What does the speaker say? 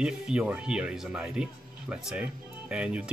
If your here is a 90, let's say, and you